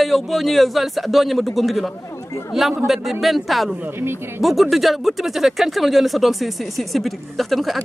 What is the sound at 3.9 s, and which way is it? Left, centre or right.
Speech, right.